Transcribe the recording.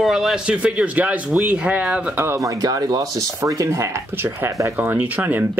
For our last two figures, guys, we have, oh my god, he lost his freaking hat. Put your hat back on. You're trying to